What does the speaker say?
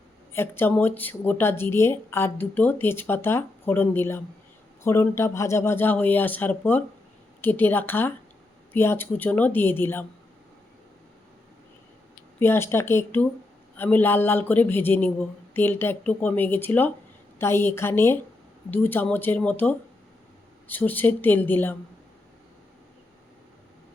এক চামচ গোটা জিরে আর দুটো তেজপাতা ফোড়ন দিলাম। ফোড়নটা ভাজা ভাজা হয়ে আসার পর কেটে রাখা পেঁয়াজ কুচোনো দিয়ে দিলাম। পেঁয়াজটাকে একটু আমি লাল লাল করে ভেজে নিব। তেলটা একটু কমে গেছিলো, তাই এখানে 2 চামচের মতো সর্ষের তেল দিলাম।